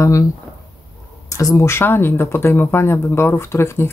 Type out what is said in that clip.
zmuszani do podejmowania wyborów, których nie